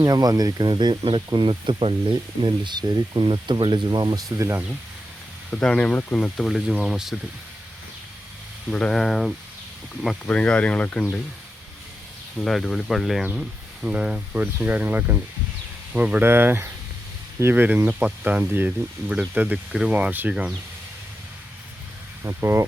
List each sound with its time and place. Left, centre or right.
0.0 s speech: right
4.4 s speech: right
5.5 s speech: centre
6.1 s speech: centre
8.7 s speech: centre
9.0 s speech: centre
10.2 s speech: centre
12.4 s speech: centre
13.8 s speech: centre
22.2 s speech: right